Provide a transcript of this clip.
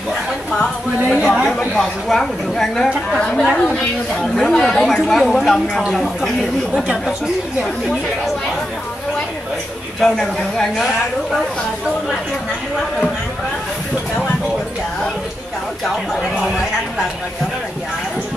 Bánh bò. Cái bánh bò của quán mình thường ăn đó. Chắc là không dám nếu mà để chút vô quán bánh khọt, công nhận có chờ tao xuống giờ đi. Sau này mình thường ăn đó. Đúng đúng rồi, tôi mà ăn quán thường ăn đó. Chỗ ăn cái chỗ dở, cái chỗ mà ngồi ăn lần là chỗ đó là dở.